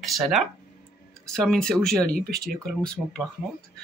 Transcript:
Středa. Salmínce už je líp, ještě akorát musím oplachnout.